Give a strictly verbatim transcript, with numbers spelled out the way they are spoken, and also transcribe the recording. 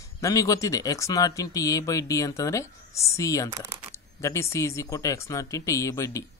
ನಮಗೆ ಗೊತ್ತಿದೆ X naught into A by D ಅಂತಂದರೆ C ಅಂತ. That is C is equal to X naught into A by D.